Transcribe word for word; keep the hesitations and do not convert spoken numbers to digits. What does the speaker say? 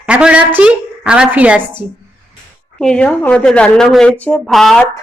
এখন রাখছি, আবার ফিরে আসছি। এই যে আমাদের রান্না হয়েছে ভাত।